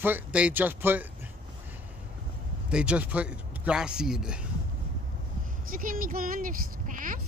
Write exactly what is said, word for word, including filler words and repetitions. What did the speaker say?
Put they just put they just put grass seed. So can we go on the grass?